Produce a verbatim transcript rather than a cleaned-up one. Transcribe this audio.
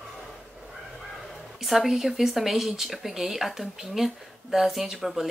E sabe o que que eu fiz também, gente? Eu peguei a tampinha da asinha de borboleta.